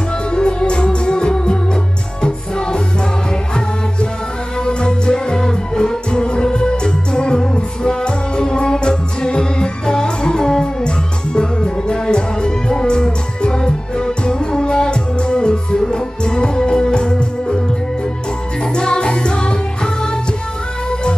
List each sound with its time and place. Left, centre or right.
0.3 s music: left
4.6 s music: left
18.8 s music: left